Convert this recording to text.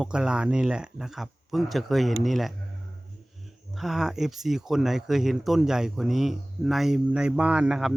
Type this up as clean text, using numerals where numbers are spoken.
มกรานี่แหละนะครับ เพิ่งจะเคยเห็นนี่แหละ ถ้า FC คนไหนเคยเห็นต้นใหญ่กว่านี้ในบ้านนะครับ